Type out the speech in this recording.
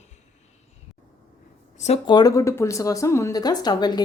So కోడిగుడ్డు పులుసు కోసం ముందుగా స్టవ్.